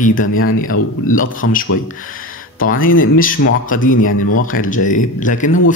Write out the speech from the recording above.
يعني أو الأضخم شوي. طبعا هي مش معقدين يعني المواقع الجاية، لكن هو.